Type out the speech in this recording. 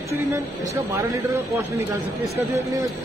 Actually ma'am इसका 12 litre का cost नहीं निकाल सकते। इसका जो।